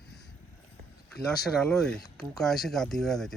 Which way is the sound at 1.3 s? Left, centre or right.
Centre.